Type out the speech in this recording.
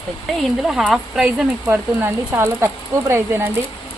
ఇందులో half price మీకు పడుతుందండి, చాలా తక్కువ ప్రైజేనండి.